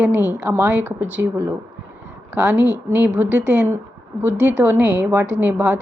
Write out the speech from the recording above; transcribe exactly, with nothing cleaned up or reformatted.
తెలియని అమాయకపు జీవులు. కానీ నీ బుద్ధితే బుద్ధితోనే వాటిని బాధ.